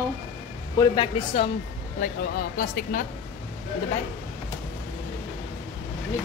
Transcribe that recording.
Put it back this like a plastic nut in the back.